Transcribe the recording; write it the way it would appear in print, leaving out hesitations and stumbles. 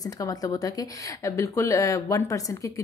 का मतलब होता है कि बिल्कुल 1% के।